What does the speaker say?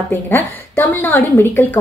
பார்த்தீங்கன்னா தமிழ்நாடு மெடிக்கல்.